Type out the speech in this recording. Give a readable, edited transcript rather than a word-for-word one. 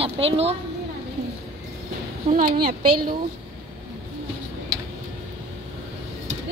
Nhà bé lu. Hôm nay nhà bé lu.